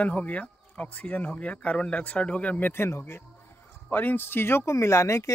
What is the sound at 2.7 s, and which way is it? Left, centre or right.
Speech, left.